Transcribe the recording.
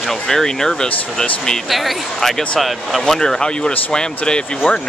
Very nervous for this meet. Very. I guess I wonder how you would have swam today if you weren't